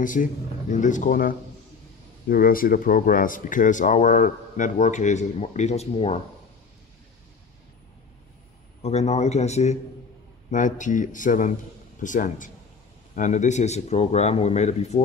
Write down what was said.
See in this corner, you will see the progress because our network is a little small. Okay, now you can see 97%. And this is a program we made before.